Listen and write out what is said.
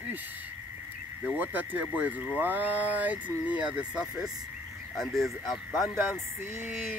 The water table is right near the surface and there's abundance.